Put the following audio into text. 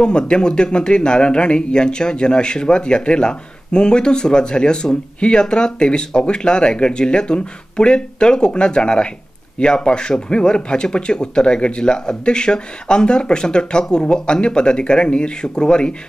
मध्यम उद्योगमंत्री नारायण राणे यांच्या जनआशीर्वाद यात्रेला मुंबईतून सुरुवात झाली असून ही यात्रा 23 ऑगस्टला रायगड जिल्ह्यातून पुढे तळ कोकणात जाणार आहे. या पार्श्वभूमीवर भाजपचे उत्तर रायगड जिल्हा अध्यक्ष आमदार प्रशांत ठाकूर व अन्य पदाधिकाऱ्यांनी शुक्रवारी.